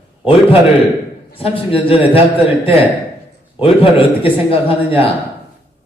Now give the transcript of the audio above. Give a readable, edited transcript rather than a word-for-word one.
5.18을 30년 전에 대학 다닐 때 5.18을 어떻게 생각하느냐.